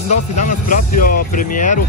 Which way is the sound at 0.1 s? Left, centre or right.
Left.